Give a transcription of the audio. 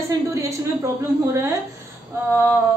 SN2 reaction में problem हो रहा है।